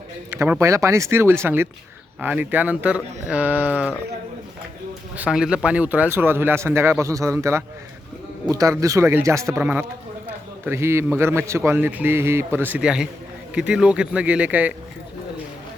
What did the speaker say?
त्यामुळे पहिला पाणी स्थिर होईल सांगलीत आणि त्यानंतर सांगलीतलं पाणी उतरायला सुरुवात होईल. आज संध्याकाळपासून साधारण त्याला उतार दिसू लागेल जास्त प्रमाणात. तर ही मगरमच्छ कॉलनीतली ही परिस्थिती आहे. किती लोक इथनं गेले काय?